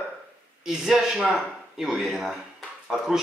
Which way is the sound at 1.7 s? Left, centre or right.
Centre.